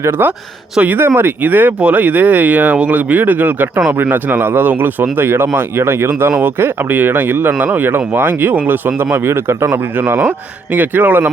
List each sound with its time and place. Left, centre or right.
0.0 s speech: right